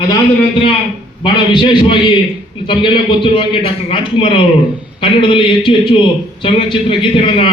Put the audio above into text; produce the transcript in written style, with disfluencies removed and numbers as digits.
ಅದಾದ ನಂತರ ಬಹಳ ವಿಶೇಷವಾಗಿ ತಮಗೆಲ್ಲ ಗೊತ್ತಿರುವ ಹಾಗೆ ಡಾಕ್ಟರ್ ರಾಜ್ಕುಮಾರ್ ಅವರು ಕನ್ನಡದಲ್ಲಿ ಹೆಚ್ಚು ಹೆಚ್ಚು ಚಲನಚಿತ್ರ ಗೀತೆಗಳನ್ನು.